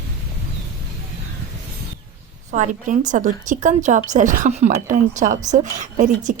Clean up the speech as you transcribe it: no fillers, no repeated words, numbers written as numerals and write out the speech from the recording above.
Sorry friends, ಅದು chicken chops ಎಲ್ಲ, mutton chops. ಬರೀ ಚಿಕನ್.